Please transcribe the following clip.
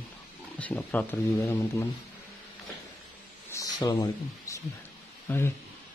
Mesin operator juga teman-teman. Assalamualaikum. Bismillah.